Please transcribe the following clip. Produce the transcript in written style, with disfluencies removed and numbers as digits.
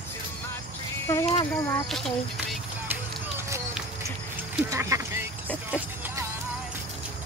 Ano ginagawa ko sa'yo?